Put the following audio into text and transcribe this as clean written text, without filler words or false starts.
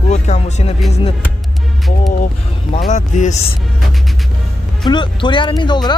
Ko'rayotgan bo'lsanglar benzinni. Xo'p, молодец. Puli 4,5 ming dollar.